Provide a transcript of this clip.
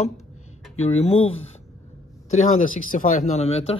You remove 365 nanometer.